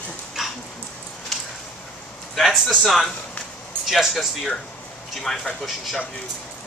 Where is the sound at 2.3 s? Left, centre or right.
Centre.